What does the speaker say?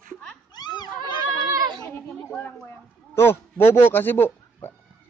Tuh, Bobo kasih, Bu.